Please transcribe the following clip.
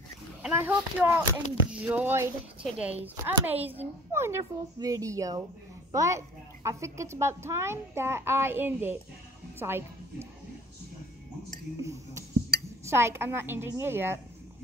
And I hope you all enjoyed today's amazing, wonderful video. But I think it's about time that I end it. Psych. Psych, I'm not ending it yet.